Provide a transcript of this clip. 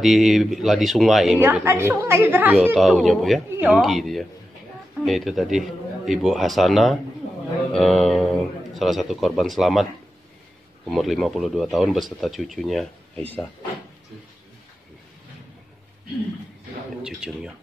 Di sungai. Iya, gitu, kan sungai deras. Iya, tahunya, Bu, ya. Iya. Tinggi dia. Ya, itu tadi Ibu Hasanah, salah satu korban selamat, umur 52 tahun beserta cucunya Aisyah. Cucunya.